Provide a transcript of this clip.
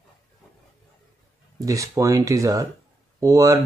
This point is R. OR.